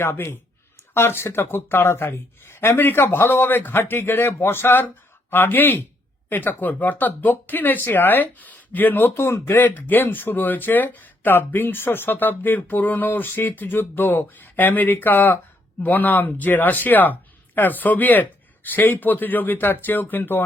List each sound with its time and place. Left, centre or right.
0.0 s speech: left
9.1 s speech: left